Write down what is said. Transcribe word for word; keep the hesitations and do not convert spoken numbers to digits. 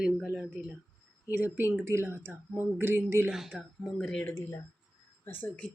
Green colour दिला. इथं pink दिला होता, मग ग्रीन दिला होता, मग रेड दिला. असं की.